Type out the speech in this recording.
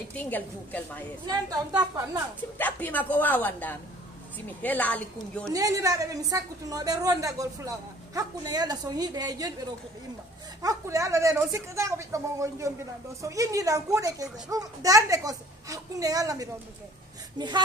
Tingel juukel ma yeeso. Nen taw tappa nan. Si mi tappiima ko waawanɗaa mi. Si mi helaali kun jooni. Neeniraaɓe ɓe mi sakkutunoo ɓe rondagol fulawa. Hakkunde Yalla so yiiɓe hay jooni ɓe ronku ɓe imma. Hakkunde Allah nene on sikkata ko ɓiɗɗo mon on jombinan ɗo. So inni lan kuuɗe kese ɗum darnde kose. Hakkunde Allah mi ronduto. Mi.